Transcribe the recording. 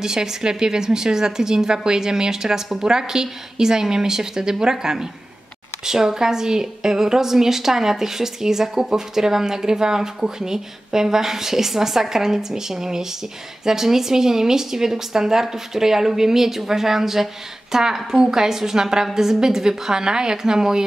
Dzisiaj w sklepie, więc myślę, że za tydzień, dwa pojedziemy jeszcze raz po buraki i zajmiemy się wtedy burakami. Przy okazji rozmieszczania tych wszystkich zakupów, które Wam nagrywałam w kuchni, powiem Wam, że jest masakra, nic mi się nie mieści. Znaczy nic mi się nie mieści według standardów, które ja lubię mieć, uważając, że ta półka jest już naprawdę zbyt wypchana, jak na moje.